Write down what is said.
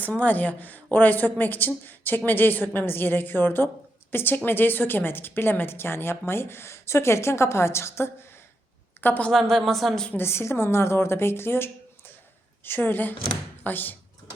Var ya, orayı sökmek için çekmeceyi sökmemiz gerekiyordu. Biz çekmeceyi sökemedik, bilemedik yani yapmayı. Sökerken kapağı çıktı. Kapaklarını da masanın üstünde sildim. Onlar da orada bekliyor. Şöyle ay.